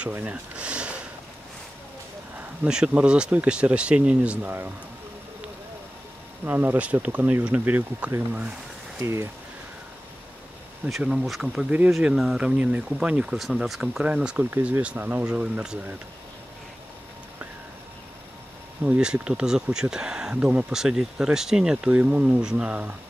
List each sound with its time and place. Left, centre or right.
0.1 s a sound: centre
2.3 s a sound: centre
2.9 s speech: centre
6.4 s speech: right
9.0 s speech: right
10.9 s speech: centre
12.4 s speech: centre
18.9 s speech: centre
20.7 s speech: centre